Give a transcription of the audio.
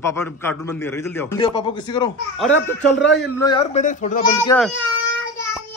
पापा कार्टून बंद नहीं कर रही, जल्दी आओ जल्दी आओ, पापा किसी करो। अरे अब तो चल रहा है ये, लो यार मैंने थोड़ा सा बंद किया है।